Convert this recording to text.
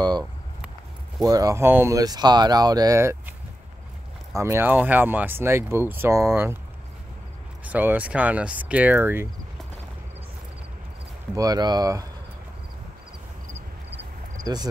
Where a homeless hideout at. I mean, I don't have my snake boots on, so it's kind of scary. But this